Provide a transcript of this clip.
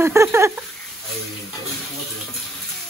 哎，这一锅子。